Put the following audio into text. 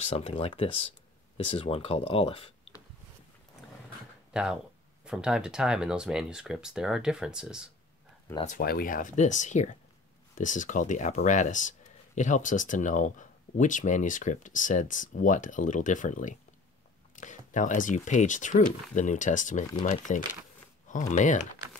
Something like this. This is one called Aleph. Now, from time to time in those manuscripts, there are differences, and that's why we have this here. This is called the apparatus. It helps us to know which manuscript says what a little differently. Now, as you page through the New Testament, you might think, oh man,